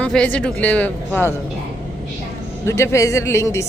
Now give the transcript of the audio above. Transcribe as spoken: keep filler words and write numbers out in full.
পেজে ঢুকলে পাওয়া যাবে, দুইটা পেজের লিঙ্ক দিছি।